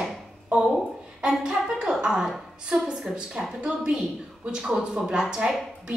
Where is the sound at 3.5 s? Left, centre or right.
Centre.